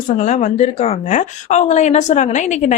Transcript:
பசங்களாம் வந்திருக்காங்க. அவங்களாம் என்ன சொல்றாங்கன்னா, இன்னைக்கு